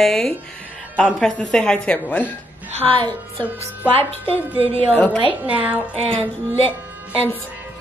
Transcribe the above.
Preston, say hi to everyone. Hi, subscribe to the video right now and.